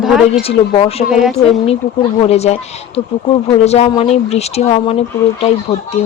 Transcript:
ভরে গেছিলো। বর্ষাকালে তো এমনি পুকুর ভরে যায়, তো পুকুর ভরে যাওয়া মানে বৃষ্টি হওয়া মানে পুরোটাই ভর্তি।